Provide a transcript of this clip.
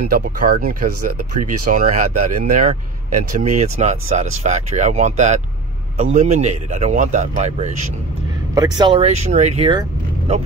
Double cardan because the previous owner had that in there, and to me it's not satisfactory. I want that eliminated. I don't want that vibration. But acceleration right here, no